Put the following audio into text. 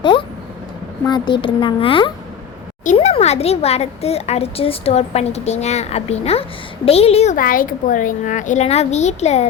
மாற்றிட்டு இருந்தாங்க. இந்த மாதிரி வறுத்து அரைச்சி ஸ்டோர் பண்ணிக்கிட்டீங்க அப்படின்னா டெய்லியும் வேலைக்கு போகிறவங்க இல்லைனா வீட்டில்.